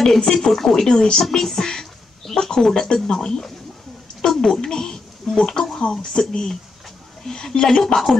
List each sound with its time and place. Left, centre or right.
0.0 s speech: centre
1.2 s music: centre
2.3 s speech: centre
4.6 s speech: left